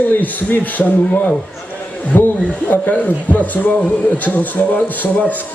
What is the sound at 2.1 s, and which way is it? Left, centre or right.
Speech, left.